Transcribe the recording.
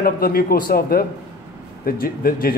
Of the mucosa of the jejunum.